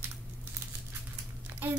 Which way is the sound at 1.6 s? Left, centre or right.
Right.